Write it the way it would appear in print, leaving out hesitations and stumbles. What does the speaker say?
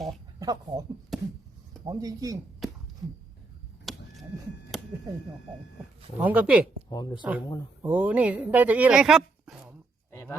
หอม หอมจริงๆ หอมครับปี้ หอมอยู่สูงเนาะ โอ้ นี่ได้แต่อี้เลยครับ หอม